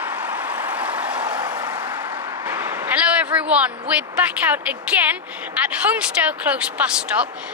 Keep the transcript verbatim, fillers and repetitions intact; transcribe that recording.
Hello everyone, we're back out again at Holmesdale Close bus stop.